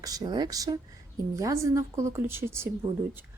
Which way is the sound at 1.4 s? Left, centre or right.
Right.